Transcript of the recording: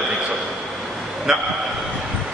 think so. No.